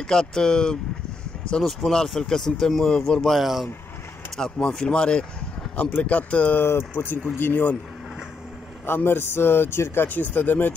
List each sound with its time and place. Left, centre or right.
0.0 s speech: centre
3.3 s speech: centre
4.4 s speech: centre
7.0 s speech: left
8.8 s speech: left